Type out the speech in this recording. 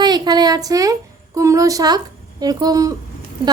এখানে আছে কুমড়ো শাক, এরকম।